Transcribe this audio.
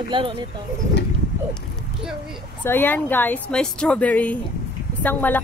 Naglaro nito. So, ayan guys, may strawberry. Isang malaki.